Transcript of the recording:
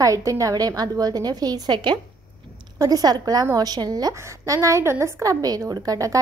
കഴുത്തിൻ്റെ അവിടെയും അതുപോലെ തന്നെ ഫേസൊക്കെ ഒരു സർക്കുലർ മോഷനിൽ നന്നായിട്ടൊന്ന് സ്ക്രബ് ചെയ്ത് കൊടുക്കുക കേട്ടോ.